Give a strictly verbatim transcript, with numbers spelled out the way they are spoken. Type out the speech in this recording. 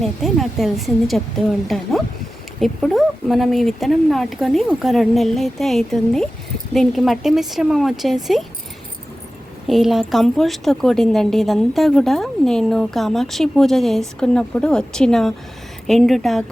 అయితే నాకు తెలిసింది చెప్తూ ఉంటాను. ఇప్పుడు మనం ఈ విత్తనం నాటుకొని ఒక రెండు నెలలు అయితే అవుతుంది. దీనికి మట్టి మిశ్రమం వచ్చేసి ఇలా కంపోస్ట్తో కూడిందండి. ఇదంతా కూడా నేను కామాక్షి పూజ చేసుకున్నప్పుడు వచ్చిన ఎండుటాకు.